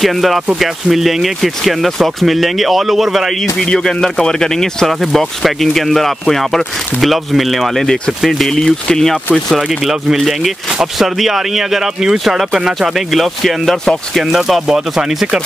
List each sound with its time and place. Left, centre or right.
0.0 s speech: centre
3.6 s speech: centre
10.2 s speech: centre